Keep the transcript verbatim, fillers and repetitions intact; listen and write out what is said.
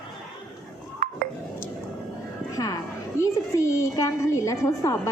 ค่ะ ยี่สิบสี่ การผลิตและทดสอบ